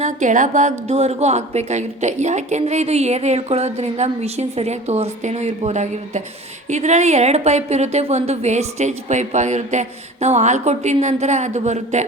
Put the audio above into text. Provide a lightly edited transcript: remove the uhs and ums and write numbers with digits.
ಕೆಳಭಾಗದವರೆಗೂ ಹಾಕಬೇಕಾಗಿರುತ್ತೆ. ಯಾಕೆಂದರೆ ಇದು air ಹೇಳ್ಕೊಳ್ಳೋದ್ರಿಂದ machine ಸರಿಯಾಗಿ ತೋರಿಸ್ದೇನೋ ಇರ್ಬೋದಾಗಿರುತ್ತೆ. ಇದರಲ್ಲಿ ಎರಡು ಪೈಪ್ ಇರುತ್ತೆ, ಒಂದು ವೇಸ್ಟೇಜ್ ಪೈಪ್ ಆಗಿರುತ್ತೆ. ನಾವು ಹಾಲು ಕೊಟ್ಟಿದ ನಂತರ ಅದು ಬರುತ್ತೆ.